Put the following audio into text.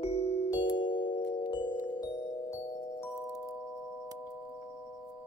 (no speech)